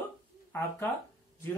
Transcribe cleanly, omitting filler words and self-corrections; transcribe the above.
आपका।